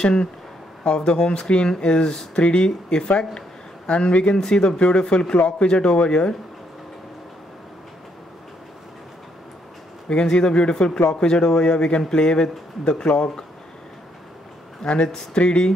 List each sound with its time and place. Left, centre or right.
0.0 s speech: left
10.3 s speech: left
15.0 s speech: left